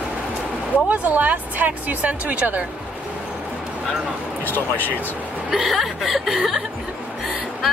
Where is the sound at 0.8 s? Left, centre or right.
Right.